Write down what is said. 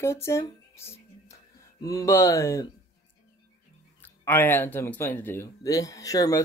Codesimps, but I had some explaining to do. Sure, most